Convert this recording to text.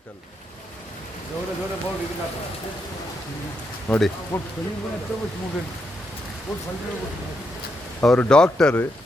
ನೋಡಿ, ಅವರು ಡಾಕ್ಟರ್.